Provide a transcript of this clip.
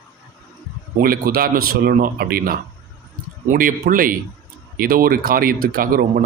உங்களுக்கு உதாரணம் சொல்லணும் அப்படின்னா, உங்களுடைய பிள்ளை ஏதோ ஒரு காரியத்துக்காக ரொம்ப